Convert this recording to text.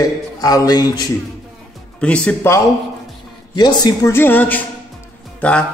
A lente principal e assim por diante, tá?